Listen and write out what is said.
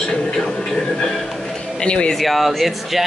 Anyways, y'all, it's